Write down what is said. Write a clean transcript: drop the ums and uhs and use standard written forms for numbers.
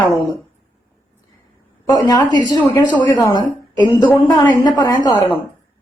ആണോന്ന്. അപ്പൊ ഞാൻ തിരിച്ചു ചോദിക്കുന്ന ചോദ്യം ഇതാണ്, എന്തുകൊണ്ടാണ് എന്നെ പറയാൻ കാരണം?